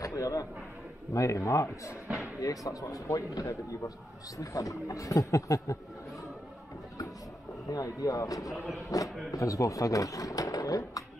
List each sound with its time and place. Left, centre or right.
0.0 s a sound: left
1.1 s a man's voice: left
2.4 s speech: left
7.7 s speech: left